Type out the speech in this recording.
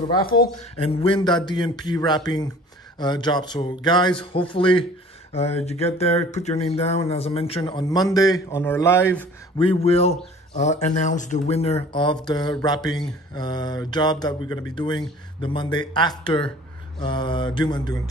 The raffle and win that DNP wrapping job. So guys, hopefully you get there, put your name down. And as I mentioned, on Monday on our live, we will announce the winner of the wrapping job that we're going to be doing the Monday after Doom Undone.